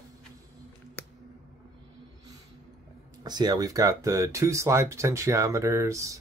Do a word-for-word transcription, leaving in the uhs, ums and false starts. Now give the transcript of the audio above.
So yeah, we've got the two slide potentiometers.